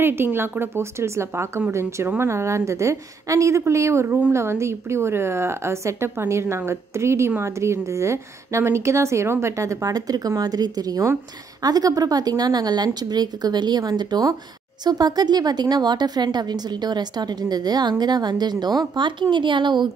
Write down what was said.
ரேட்டிங்லாம் கூட போஸ்டல்ஸில் பார்க்க முடிஞ்சுச்சு. ரொம்ப நல்லா இருந்தது. அண்ட் இதுக்குள்ளேயே ஒரு ரூமில் வந்து இப்படி ஒரு செட்டப் பண்ணியிருந்தாங்க. 3D மாதிரி இருந்தது. நம்ம நிற்க தான் செய்கிறோம், பட் அது படுத்திருக்க மாதிரி தெரியும். அதுக்கப்புறம் பார்த்திங்கன்னா நாங்கள் லஞ்ச் பிரேக்குக்கு வெளியே வந்துட்டோம். ஸோ பக்கத்துலேயே பார்த்தீங்கன்னா வாட்டர் ஃப்ரண்ட் அப்படின்னு சொல்லிட்டு ஒரு ரெஸ்டாரண்ட் இருந்தது. அங்கே தான் வந்திருந்தோம். பார்க்கிங் ஏரியாலாம்.